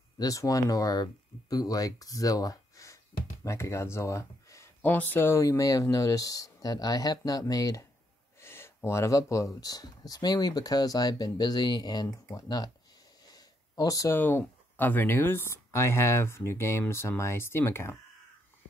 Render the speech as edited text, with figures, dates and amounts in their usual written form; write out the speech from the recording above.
This one or bootleg Zilla, Mechagodzilla. Also, you may have noticed that I have not made a lot of uploads. It's mainly because I've been busy and whatnot. Also, other news, I have new games on my Steam account.